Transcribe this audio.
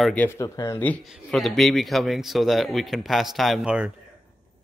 Our gift apparently for the baby coming so that we can pass time hard.